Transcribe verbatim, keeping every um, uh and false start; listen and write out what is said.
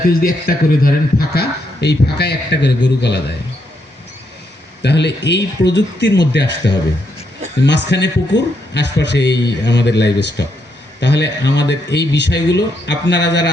যদি একটা করে ধরেন ফাঁকা, এই ফাঁকায় একটা করে গরু পালা যায়। তাহলে এই প্রযুক্তির মধ্যে আসতে হবে। মাঝখানে পুকুর, আশপাশে এই আমাদের লাইভ স্টক। তাহলে আমাদের এই বিষয়গুলো আপনারা যারা।